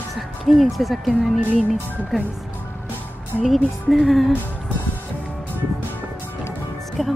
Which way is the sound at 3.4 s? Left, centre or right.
Centre.